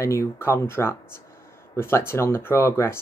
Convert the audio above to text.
A new contract. Reflecting on the progress.